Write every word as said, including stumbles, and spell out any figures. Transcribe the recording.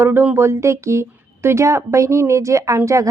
ओरडून बोलते की तुझ्या बहिणीने जे आमच्या.